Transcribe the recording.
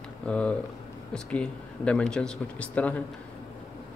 इसकी डायमेंशंस कुछ इस तरह हैं।